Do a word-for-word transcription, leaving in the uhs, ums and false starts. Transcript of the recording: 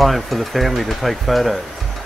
Time for the family to take photos.